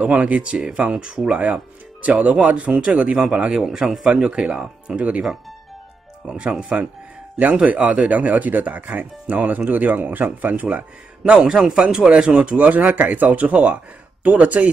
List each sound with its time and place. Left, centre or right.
0.0 s speech: right
1.4 s a man's voice: right; by 4.1 s centre
4.1 s speech: right
6.2 s a man's voice: centre
7.6 s speech: right
11.3 s a man's voice: centre
12.1 s speech: right